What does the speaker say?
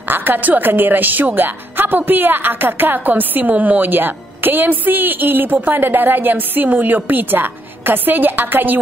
Akatua Kagera Sugar, hapo pia akakaa kwa msimu mmoja. KMC ilipopanda daraja msimu uliopita, Kaseja.